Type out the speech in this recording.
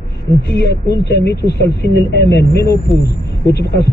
انت أنثى مي توصل سن الأمان ménopause وتبقى.